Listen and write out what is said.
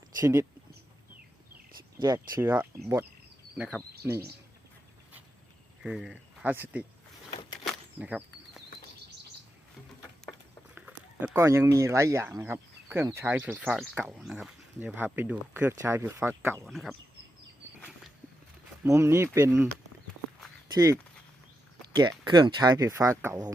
ชนิด แยกเชื้อบดนะครับ นี่ คือพลาสติก นะครับ แล้วก็ยังมีหลายอย่างนะครับ เครื่องใช้ไฟฟ้าเก่านะครับ เดี๋ยวพาไปดูเครื่องใช้ไฟฟ้าเก่านะครับ มุมนี้เป็น ที่ แกะเครื่องใช้ไฟฟ้าเก่า